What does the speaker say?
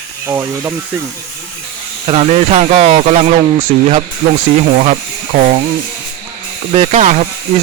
ออิวดัมซิ่ง ขณะนี้ช่างก็กำลังลงสีครับ ลงสีหัวครับของ เดก้าครับ